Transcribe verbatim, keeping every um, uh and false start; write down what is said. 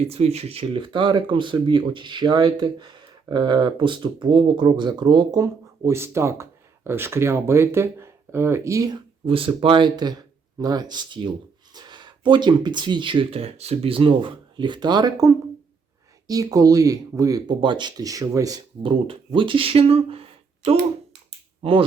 Підсвічуючи ліхтариком собі, очищаєте е, поступово, крок за кроком, ось так е, шкрябаєте е, і висипаєте на стіл. Потім підсвічуєте собі знов ліхтариком, і коли ви побачите, що весь бруд вичищено, то можна.